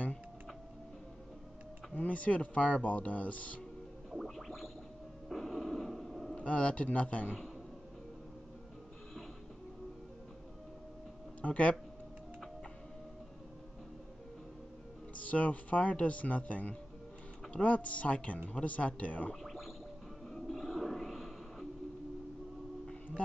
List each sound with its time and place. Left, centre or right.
2.0 s speech: left
4.1 s music: centre
5.3 s a sound: centre
6.3 s speech: left
11.4 s speech: left
15.1 s speech: left
19.4 s music: centre
20.2 s a sound: centre